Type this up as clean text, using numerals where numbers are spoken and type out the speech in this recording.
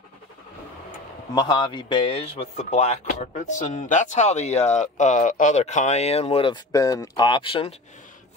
Mojave beige with the black carpets, and that's how the other Cayenne would have been optioned.